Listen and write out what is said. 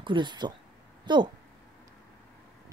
그랬어. 또.